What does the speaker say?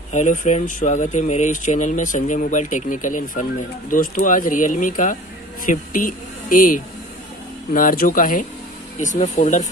Hello friends, स्वागत है मेरे इस चैनल में Sanjay mobile technical and fun में। दोस्तों आज Realme का 50A Narzo का है। इसमें फोल्डर।